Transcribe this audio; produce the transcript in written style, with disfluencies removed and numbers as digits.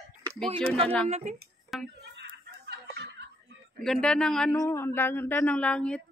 Video na lang. Ganda ng ano, ang ganda ng langit.